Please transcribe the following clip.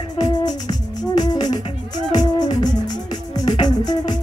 (no speech)